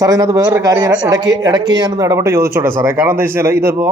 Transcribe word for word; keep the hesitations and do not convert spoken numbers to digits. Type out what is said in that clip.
സാറേ, ഇതിനകത്ത് വേറൊരു കാര്യം ഞാൻ ഇടയ്ക്ക് ഇടയ്ക്ക് ഞാനൊന്ന് ഇടപെട്ട് ചോദിച്ചോട്ടെ സാറേ? കാരണം എന്താ വെച്ചാൽ ഇതിപ്പോൾ.